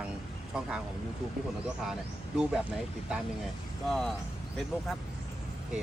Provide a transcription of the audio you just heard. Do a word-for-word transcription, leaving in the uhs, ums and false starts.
ช่องทางของ YouTube นิพนธ์ออโต้คาร์เนี่ยดูแบบไหนติดตามยังไง ก็ Facebook ครับ เพ